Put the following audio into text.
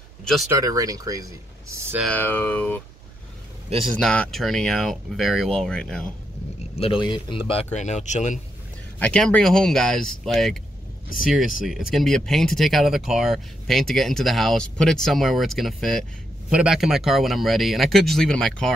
Just started raining crazy. So this is not turning out very well right now. Literally in the back right now, chilling. I can't bring it home, guys. Like, seriously, it's gonna be a pain to take out of the car, pain to get into the house, put it somewhere where it's gonna fit, put it back in my car when I'm ready. And I could just leave it in my car.